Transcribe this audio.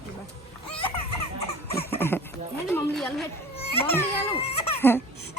હેડ મમલી આલું, હેડ મમલી આલું.